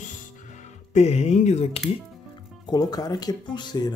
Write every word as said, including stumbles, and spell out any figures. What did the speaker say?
Perrengues aqui, colocar aqui a pulseira.